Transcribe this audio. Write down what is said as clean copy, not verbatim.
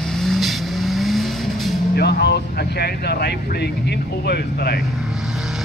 Ja, aus Kleinreifling in Oberösterreich.